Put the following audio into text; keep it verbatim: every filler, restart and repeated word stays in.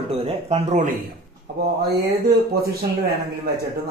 വരെ കൺട്രോൾ ചെയ്യാം. അപ്പോൾ ഏത് പൊസിഷനിൽ വേണമെങ്കിലും വെച്ചിട്ട്.